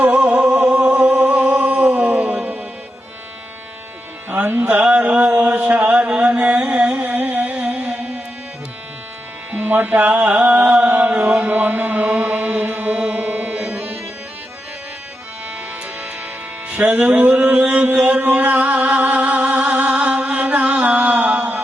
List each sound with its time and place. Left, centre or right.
0.0 s music: right
4.3 s music: right
4.9 s mantra: right
7.0 s a sound: right
9.5 s music: right
10.8 s mantra: right
11.1 s music: right
16.6 s mantra: right
18.3 s a sound: right
19.7 s mantra: right